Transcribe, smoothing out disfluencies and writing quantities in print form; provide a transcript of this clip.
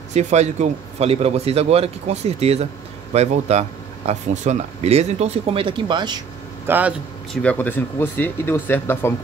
Você faz o que eu falei pra vocês agora, que com certeza vai voltar a funcionar, beleza? Então você comenta aqui embaixo, caso estiver acontecendo com você e deu certo da forma que